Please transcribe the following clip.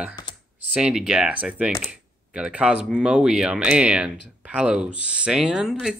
Sandy Gas, I think. Got a Cosmoem and Palo Sand, I